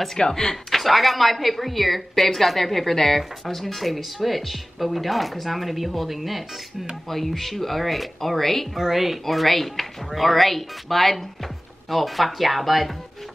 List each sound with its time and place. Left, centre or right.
0.1 s speech: centre
0.7 s speech: centre
7.1 s speech: centre
8.7 s speech: centre
9.2 s speech: centre